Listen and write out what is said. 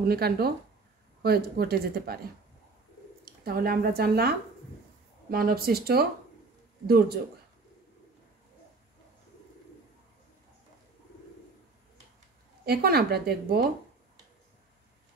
অগ্নিকাণ্ড ঘটে যেতে পারে। তাহলে আমরা জানলাম মানবসৃষ্ট দুর্যোগ। এখন আমরা দেখব।